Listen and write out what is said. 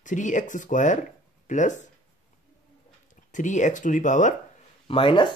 3x square plus 3x to the power minus.